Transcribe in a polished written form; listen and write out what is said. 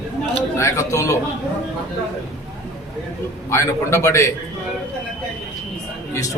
నాయకత్వంలో ఆయన కొండబడే ఈ.